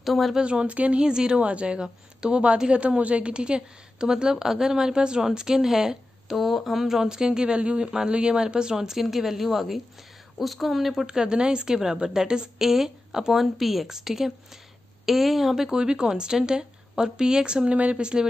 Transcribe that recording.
तो हमारे पास रॉन्स्कियन ही ज़ीरो आ जाएगा, तो वो बात ही ख़त्म हो जाएगी, ठीक है। तो मतलब अगर हमारे पास रॉन्स्कियन है तो हम रॉन्स्कियन की वैल्यू, मान लो ये हमारे पास रॉन्स्कियन की वैल्यू आ गई, उसको हमने पुट कर देना है इसके बराबर, that is A upon P x, ठीक है। ए यहाँ पे कोई भी कांस्टेंट है और पी एक्स हमने मेरे पिछले